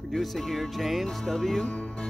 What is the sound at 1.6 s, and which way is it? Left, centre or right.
Speech, centre.